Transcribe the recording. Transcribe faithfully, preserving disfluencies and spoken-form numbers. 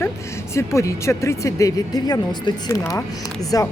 Сільпоріччя тридцять дев'ять дев'яносто ціна за.